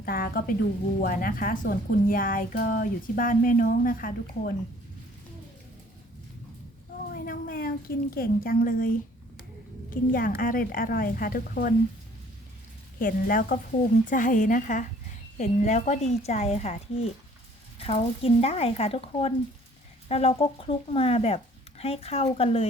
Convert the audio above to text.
ตาก็ไปดูวัวนะคะ ส่วนคุณยายก็อยู่ที่บ้านแม่น้องนะคะ ทุกคน โอ้ยน้องแมวกินเก่งจังเลย กินอย่างอร่อยอร่อยค่ะทุกคน เห็นแล้วก็ภูมิใจนะคะ เห็นแล้วก็ดีใจค่ะที่เขากินได้ค่ะทุกคน แล้วเราก็คลุกมาแบบให้เข้ากันเลย